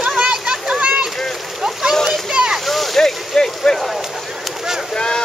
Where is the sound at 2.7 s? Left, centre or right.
Centre.